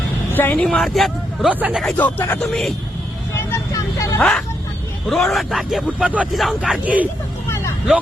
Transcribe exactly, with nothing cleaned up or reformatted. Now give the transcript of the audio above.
Shining मारत्यात. रोज संध्याकाळी झोपता का तुम्ही? हा, रोडवर टाकी, फुटपाथ वरती जाऊन काढकी. लोक.